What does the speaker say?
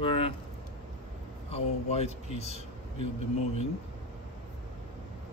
Where our white piece will be moving.